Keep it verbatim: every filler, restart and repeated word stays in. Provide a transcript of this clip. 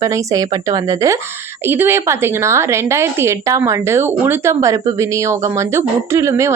செய்யப்பட்டு வந்தது. இதுவே பார்த்திங்கன்னா ரெண்டாயிரத்தி எட்டாம் ஆண்டு உளுத்தம்பருப்பு விநியோகம் வந்து முற்றிலுமே.